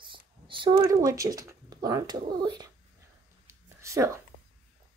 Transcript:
Sword, which is belong to Lloyd. So.